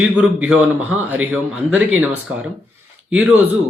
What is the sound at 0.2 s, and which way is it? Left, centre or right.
A man's voice, centre.